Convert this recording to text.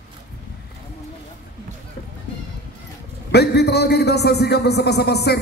Baik, Fitra lagi kita saksikan bersama-sama.